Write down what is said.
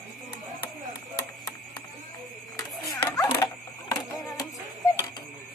Tapos na ako. Ito naman cellphone.